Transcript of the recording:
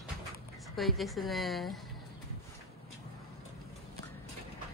すごいですね。